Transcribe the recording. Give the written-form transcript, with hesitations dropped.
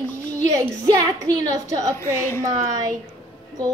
Yeah, exactly enough to upgrade my gold.